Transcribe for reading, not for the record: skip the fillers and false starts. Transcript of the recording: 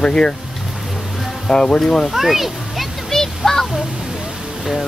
Over here. Where do you want to sit? Hurry, get the beach ball. Yeah.